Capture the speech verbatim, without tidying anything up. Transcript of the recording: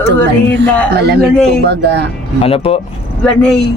Ito, mal- malamig po baga. Ano po? Banay.